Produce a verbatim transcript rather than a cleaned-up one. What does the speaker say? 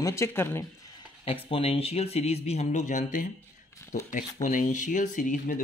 में चेक कर लें। एक्सपोनेंशियल सीरीज़ भी हम लोग जानते हैं, तो एक्सपोनेंशियल सीरीज़ में।